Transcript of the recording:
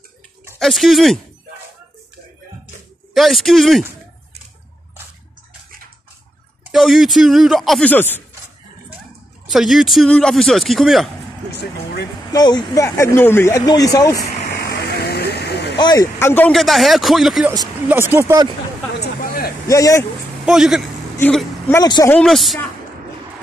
Excuse me. Yeah, excuse me. Yo, you two rude officers. So you two rude officers, can you come here? No, ignore me. Ignore yourself. Oi, and go and get that haircut. You look like a scruff bag. Yeah, yeah. Boy, you could, man looks so homeless.